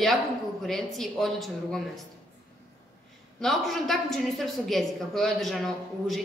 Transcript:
Jakoj konkurenciji odlično drugo mesto. Na okružnom takmičenju srpskog jezika koje je održano u Užicu.